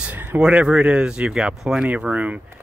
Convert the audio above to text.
Whatever it is, you've got plenty of room.